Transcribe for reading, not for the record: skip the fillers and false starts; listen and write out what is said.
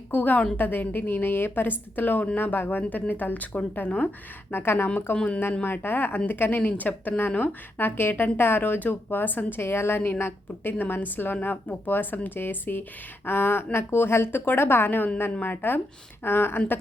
ఎక్కువగా ఉంటుందండి. నేను ఏ పరిస్థితిలో ఉన్నా భగవంతుడిని తలుచుకుంటాను. నాకు ఆ నమ్మకం ఉందన్నమాట. అందుకనే నేను చెప్తున్నాను. నాకేటంటే ఆ రోజు ఉపవాసం చేయాలని నాకు పుట్టింది మనసులోన. ఉపవాసం చేసి నాకు హెల్త్ కూడా బాగానే ఉందన్నమాట. అంతకు.